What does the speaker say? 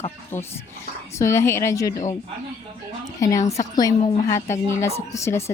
cactus. So lahi ra jud og kanang sakto imong mahatag nila, sakto sila sa.